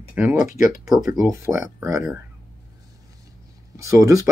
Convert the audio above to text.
And look, you got the perfect little flap right here. So just